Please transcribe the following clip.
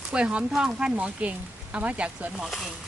กล้วยหอมทองพันธุ์หมอเก่งเอามาจากสวนหมอเก่ง